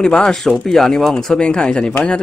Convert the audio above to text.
你把他的手臂啊，你往侧边看一下，你发现。